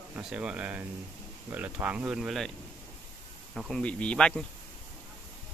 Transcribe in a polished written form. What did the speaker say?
Nó sẽ gọi là thoáng hơn, với lại nó không bị bí bách.